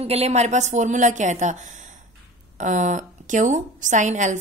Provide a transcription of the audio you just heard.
के लिए हमारे पास फॉर्मूला क्या था, Q sine.